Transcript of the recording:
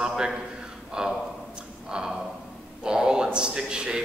Ball and stick shape.